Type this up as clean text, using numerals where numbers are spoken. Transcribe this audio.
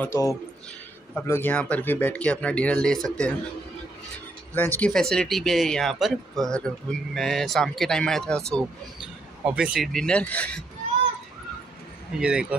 तो आप लोग यहाँ पर भी बैठ के अपना डिनर ले सकते हैं। लंच की फैसिलिटी भी है यहाँ पर, पर मैं शाम के टाइम आया था, so obviously dinner. ये देखो।